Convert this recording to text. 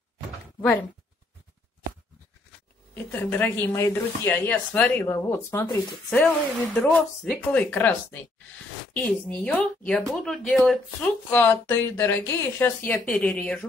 Варим. Итак, дорогие мои друзья, я сварила, вот, смотрите, целое ведро свеклы красной. И из нее я буду делать цукаты, дорогие. Сейчас я перережу.